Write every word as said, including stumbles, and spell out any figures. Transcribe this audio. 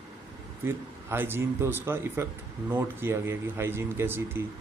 फिर हाइजीन पे उसका इफेक्ट नोट किया गया कि हाइजीन कैसी थी।